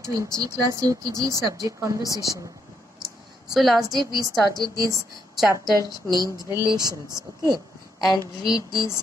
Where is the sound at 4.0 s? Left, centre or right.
Right.